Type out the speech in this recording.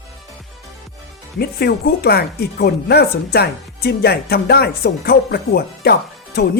มิดฟิลด์คู่กลางอีกคนน่าสนใจ ทีมใหญ่ทำได้ส่งเข้าประกวดกับโทน